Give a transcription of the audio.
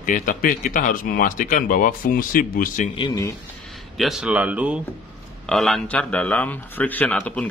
Oke, tapi kita harus memastikan bahwa fungsi bushing ini dia selalu lancar dalam friction ataupun